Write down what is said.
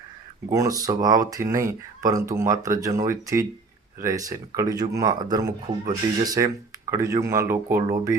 ગુણ સ્વભાવથી નહીં, પરંતુ માત્ર જનોઈથી જ રહેશે. કળિયુગમાં અધર્મ ખૂબ વધી જશે. કળિયુગમાં લોકો લોભી.